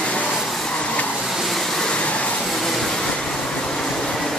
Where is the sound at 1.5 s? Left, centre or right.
Centre.